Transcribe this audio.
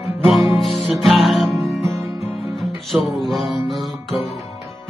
Once a time, so long ago.